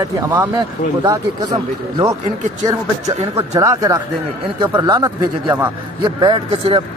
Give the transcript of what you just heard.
अवाम है, खुदा की कसम लोग इनके चेहरों पे इनको जला के रख देंगे, इनके ऊपर लानत भेजेगी वहाँ। ये बैठ के सिर्फ।